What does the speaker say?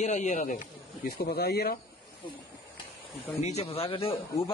ये रहा देखो, इसको फंसा, ये रहा, नीचे फंसा कर दो ऊपर।